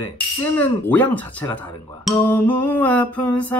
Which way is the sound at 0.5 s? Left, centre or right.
Centre.